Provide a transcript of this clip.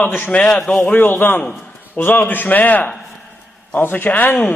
Düşməyə, doğru yoldan uzaq düşməyə, hansı ki, ən